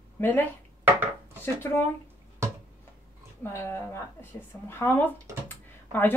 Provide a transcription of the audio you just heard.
ملح، سترون، مع شو اسمه حامض، معجون.